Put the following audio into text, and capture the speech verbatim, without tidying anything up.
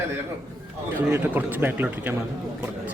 ചേട്ടാ, കുറച്ച് ബാക്കിലോട്ടിരിക്കാൻ പറഞ്ഞു, കുറച്ച്.